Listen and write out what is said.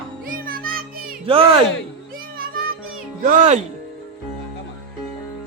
Jai. Jai.